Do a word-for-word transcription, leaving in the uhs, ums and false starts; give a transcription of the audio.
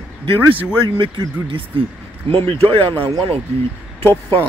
The reason why you make you do this thing, Mommy Joya na one of the top fans.